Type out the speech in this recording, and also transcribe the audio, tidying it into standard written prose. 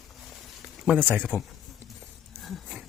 มาแต่ไสครับผม